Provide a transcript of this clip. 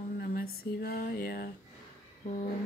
నమ శివాయ. ఓం.